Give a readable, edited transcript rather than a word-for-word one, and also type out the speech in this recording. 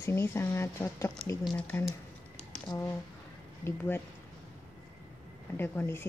Ini sangat cocok digunakan atau dibuat pada kondisi.